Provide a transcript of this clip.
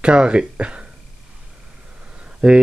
Carré.